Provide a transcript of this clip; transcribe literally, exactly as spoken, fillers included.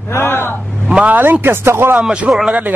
Maalin kasta qolaa mashruuc naga dhiga.